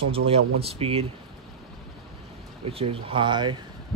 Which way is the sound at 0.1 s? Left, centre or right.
Centre.